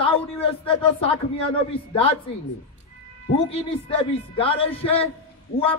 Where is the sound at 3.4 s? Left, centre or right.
Centre.